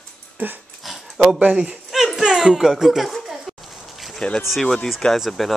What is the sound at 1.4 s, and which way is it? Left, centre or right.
Speech, right.